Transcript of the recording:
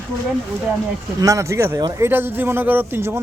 করবেন ওইটা আমি অ্যাকসেপ্ট। না না, ঠিক আছে। এটা যদি মনে করো 350।